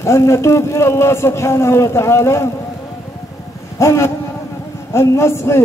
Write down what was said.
أن نتوب إلى الله سبحانه وتعالى، أن نصغي.